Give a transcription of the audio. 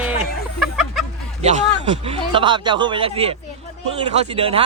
เดี๋ยว สภาพเจ้าคือเป็นจังซี่ผู้อื่นเขาสิเดินทาง